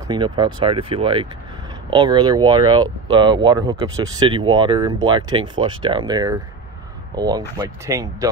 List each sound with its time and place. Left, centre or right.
0.1 s speech: centre